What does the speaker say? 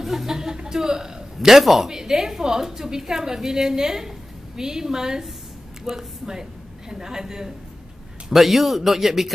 Therefore, to become a billionaire, we must work smart and harder. But you not yet become.